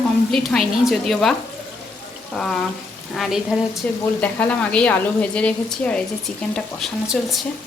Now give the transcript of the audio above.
Complete হয়নি যদিও বা। আর এই ধারে হচ্ছে বল দেখালাম আগেই, আলু ভেজে রেখেছি, আর এই যে চিকেনটা কষানো চলছে।